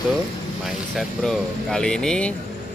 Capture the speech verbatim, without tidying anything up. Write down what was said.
To Mindset Bro. Kali ini.